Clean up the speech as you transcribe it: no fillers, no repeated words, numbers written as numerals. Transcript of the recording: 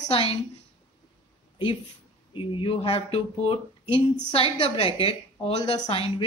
Sign, if you have to put inside the bracket, all the sign will.